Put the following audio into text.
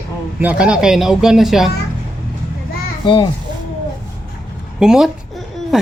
Na kana kay naugan na siya. Oh. Humot?